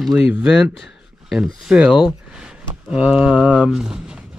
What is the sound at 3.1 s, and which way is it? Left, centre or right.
Speech, right.